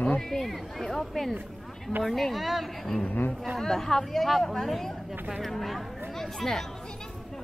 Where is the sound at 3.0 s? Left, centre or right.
Left.